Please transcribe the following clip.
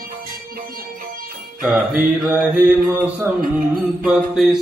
कही रहीम संपत्ति।